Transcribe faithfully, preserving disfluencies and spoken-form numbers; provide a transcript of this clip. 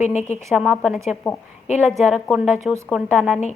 పిన్నికి క్షమాపణ చెప్పు, ఇలా జరగకుండా చూసుకుంటానని.